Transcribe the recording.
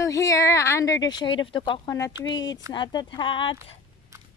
Here under the shade of the coconut tree, it's not that hot.